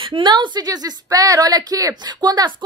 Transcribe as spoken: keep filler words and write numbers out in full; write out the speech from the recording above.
Não se desespera, olha aqui, quando as